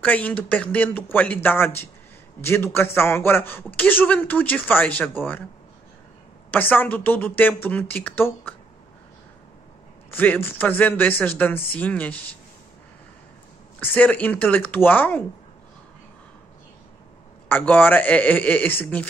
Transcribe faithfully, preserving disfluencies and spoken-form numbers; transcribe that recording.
Caindo, perdendo qualidade de educação. Agora, o que a juventude faz agora? Passando todo o tempo no TikTok, fazendo essas dancinhas. Ser intelectual agora é, é, é, significa.